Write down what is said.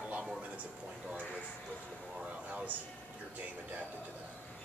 A lot more minutes at point guard with Lavar out. How has your game adapted to that?